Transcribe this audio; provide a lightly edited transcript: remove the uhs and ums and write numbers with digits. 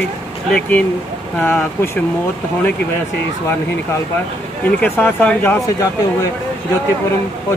लेकिन कुछ मौत होने की वजह से इस बार नहीं निकाल पाए। इनके साथ साथ जहाँ से जाते हुए ज्योतिपुरम और